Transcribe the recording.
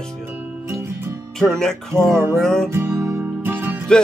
Turn that car around.